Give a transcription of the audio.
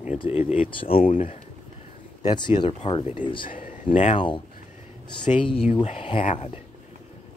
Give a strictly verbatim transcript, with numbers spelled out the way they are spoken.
It, it, its own, that's the other part of it is now, say you had